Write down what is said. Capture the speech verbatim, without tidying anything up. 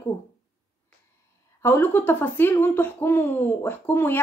هقول لكم التفاصيل وانتوا احكموا احكموا.